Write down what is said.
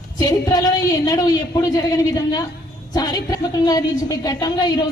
చరిత్రలో ఎన్నడూ ఎప్పుడు జరగని విధంగా చారిత్రాత్మకంగా నిలిచిపోయే ఘట్టంగా ఈరోజు.